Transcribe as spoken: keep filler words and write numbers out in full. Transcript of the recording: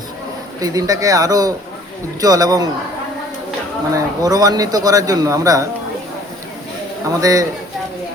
তো এই দিনটাকে আরও উজ্জ্বল এবং মানে গৌরবান্বিত করার জন্য আমরা আমাদের।